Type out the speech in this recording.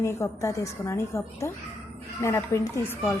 ఈ కప్తా తీసుకున్నాను. ఈ కప్తో మినప్పిండి తీసుకోవాలి.